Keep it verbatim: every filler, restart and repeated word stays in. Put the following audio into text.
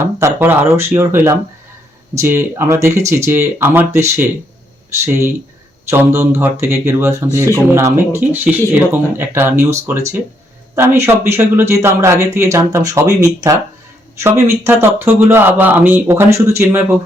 তারপর আরও শিওর হইলাম যে আমরা দেখেছি যে আমার দেশে সেই চন্দন ধর থেকে গেরুয়া সন্ধ্যে এরকম নামে কি শিশু এরকম একটা নিউজ করেছে। তা আমি সব বিষয়গুলো যেহেতু আমরা আগে থেকে জানতাম সবই মিথ্যা, সবই মিথ্যা তথ্যগুলো আবার আমি ওখানে শুধু চিন্ময়।